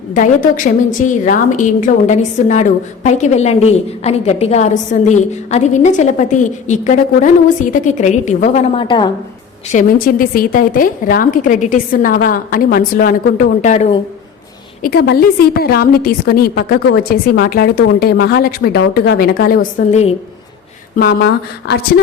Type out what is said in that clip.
దయతో క్షమించి రామ్ ఈ ఇంట్లో ఉండనిస్తున్నాడు, పైకి వెళ్ళండి అని గట్టిగా అరుస్తుంది. అది విన్న చలపతి, ఇక్కడ కూడా నువ్వు సీతకి క్రెడిట్ ఇవ్వవనమాట, క్షమించింది సీత అయితే రామ్కి క్రెడిట్ ఇస్తున్నావా అని మనసులో అనుకుంటూ ఉంటాడు. ఇక మళ్ళీ సీత రామ్ని తీసుకుని పక్కకు వచ్చేసి మాట్లాడుతూ ఉంటే మహాలక్ష్మి డౌట్గా వెనకాలే వస్తుంది. మామ, అర్చన.